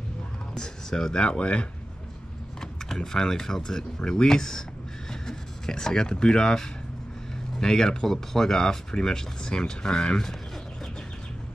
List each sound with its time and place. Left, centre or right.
0.6 s speech: centre
2.6 s speech: centre